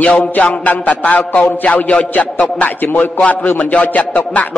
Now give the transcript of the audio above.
ញោមចង់ដឹងតើកូនចៅយកចិត្តទុកដាក់ជាមួយគាត់ឬមិនយកចិត្តទុកដាក់?